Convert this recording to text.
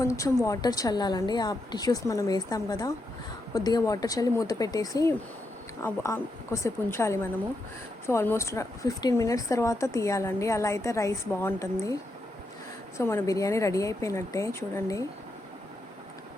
కొంచెం వాటర్ చల్లాలండి. ఆ టిష్యూస్ మనం వేస్తాం కదా, కొద్దిగా వాటర్ చల్లి మూత పెట్టేసి కొద్దిసేపు ఉంచాలి మనము. So almost 15 minutes తర్వాత తీయాలండి. అలా అయితే రైస్ బాగుంటుంది. సో మన బిర్యానీ రెడీ అయిపోయినట్టే చూడండి.